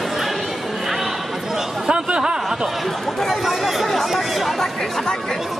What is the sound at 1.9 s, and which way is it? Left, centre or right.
Speech, right.